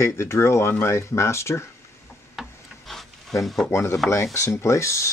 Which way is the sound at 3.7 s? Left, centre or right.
Left.